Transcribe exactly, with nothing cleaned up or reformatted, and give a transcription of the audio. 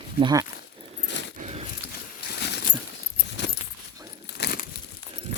นะฮะ